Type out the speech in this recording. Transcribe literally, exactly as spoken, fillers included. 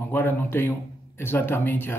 Agora não tenho exatamente a